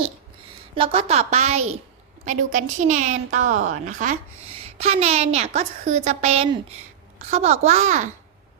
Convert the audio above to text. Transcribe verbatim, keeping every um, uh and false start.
แล้วก็ต่อไป มาดูกันที่ NAND ต่อนะคะ ถ้า NAND เนี่ยก็คือจะเป็น เขาบอกว่า